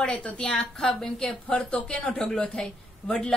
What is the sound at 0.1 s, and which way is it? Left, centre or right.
Speech, left.